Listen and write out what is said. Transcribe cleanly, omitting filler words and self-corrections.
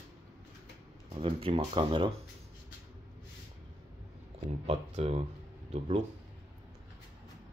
Avem prima cameră cu un pat dublu.